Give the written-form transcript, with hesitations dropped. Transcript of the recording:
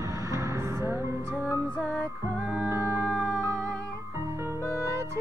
Sometimes I cry. My